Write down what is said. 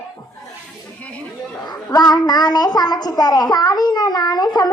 வா, நானே சமைச்சு தரேன். சாரி, நானே.